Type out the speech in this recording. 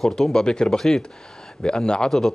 الخرطوم بابكر بخيت بأن عدد.